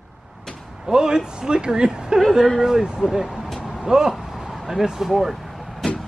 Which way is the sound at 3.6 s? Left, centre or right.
Centre.